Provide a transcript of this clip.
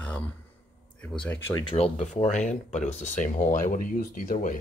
It was actually drilled beforehand, but it was the same hole I would have used either way.